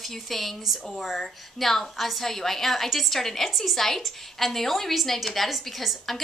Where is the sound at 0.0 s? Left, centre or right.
Centre.